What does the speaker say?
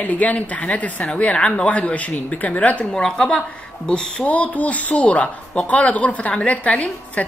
لجان امتحانات الثانوية العامة 21 بكاميرات المراقبة بالصوت والصورة. وقالت غرفة عمليات التعليم.